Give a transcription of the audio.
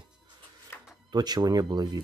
То, чего не было видно.